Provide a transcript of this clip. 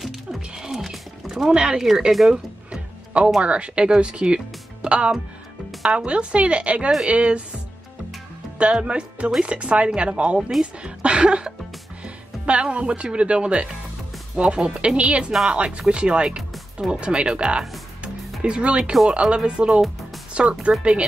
Okay, come on out of here, Eggo. Oh my gosh, Eggo's cute. I will say that Eggo is the least exciting out of all of these. But I don't know what you would have done with it, Waffle. And he is not like squishy like the little tomato guy. He's really cool. I love his little syrup dripping.